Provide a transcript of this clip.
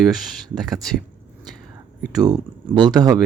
পরিবেশ দেখাচ্ছি। একটু বলতে হবে।